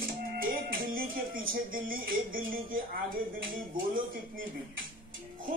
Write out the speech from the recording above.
एक बिल्ली के पीछे दिल्ली, एक दिल्ली के आगे बिल्ली, बोलो कितनी बिल्ली।